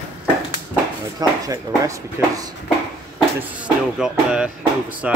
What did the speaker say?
I can't check the rest because this has still got the overside.